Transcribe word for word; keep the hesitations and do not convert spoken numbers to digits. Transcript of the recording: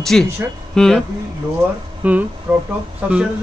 Ji. T shirt, hmm. Lower, hmm crop top, सबसे ज़्यादा।